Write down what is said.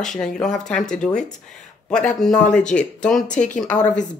And you don't have time to do it, but acknowledge it. Don't take him out of his